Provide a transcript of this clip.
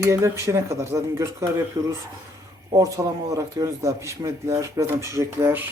Diğerler pişene kadar zaten göz kararı yapıyoruz. Ortalama olarak da gördüğünüz daha pişmediler. Birazdan pişecekler.